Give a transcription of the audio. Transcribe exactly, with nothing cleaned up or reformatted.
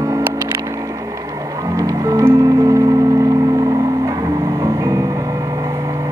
(no speech)